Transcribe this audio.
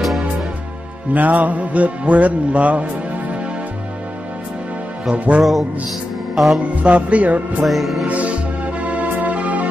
Now that we're in love, the world's a lovelier place.